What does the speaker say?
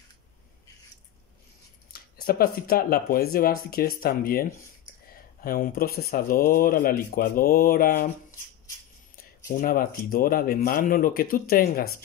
Esta pastita la puedes llevar si quieres también a un procesador, a la licuadora, una batidora de mano, lo que tú tengas.